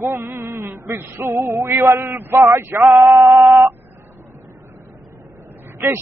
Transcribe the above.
بالسوء والفحشاء۔ کہ۔